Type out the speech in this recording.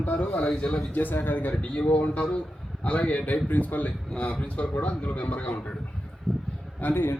ఉంటారు, అలాగే జిల్లా విద్యాశాఖ అధికారి DEO ఉంటారు, అలాగే డైట్ ప్రిన్సిపల్ కూడా ఇందులో మెంబర్గా ఉంటాడు. అంటే.